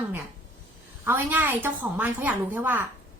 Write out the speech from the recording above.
เนี่ย เอาง่ายๆเจ้าของบ้านเขาอยากรู้แค่ว่า